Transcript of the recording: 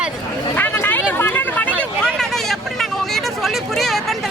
நாங்க நைட்டு 12 மணிக்கு ஓடினதை எப்படி நாங்க உங்ககிட்ட சொல்லி புரிய வைப்பேன்னு.